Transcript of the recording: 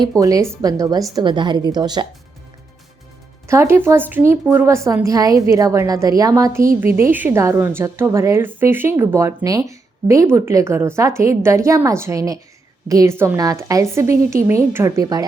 Police બંદોબસ્ત વધારી દીધો છે. 31stની પૂર્વ સંધ્યાએ વેરાવળના દરિયામાંથી વિદેશી દારૂનો જથ્થો ભરેલ ફિશિંગ બોટને બે બુટલેગરો સાથે દરિયામાં જઈને ગીર સોમનાથ એલસીબીની ટીમે ઝડપી પાડ્યા.